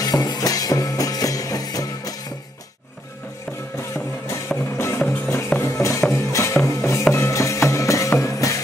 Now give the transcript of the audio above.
(no speech)